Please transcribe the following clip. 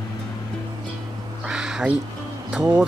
はい、灯